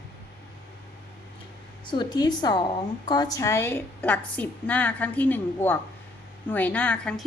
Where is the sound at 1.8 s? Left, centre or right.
Centre.